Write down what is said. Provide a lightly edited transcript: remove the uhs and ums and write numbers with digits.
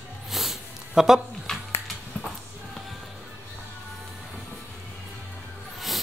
Up, up.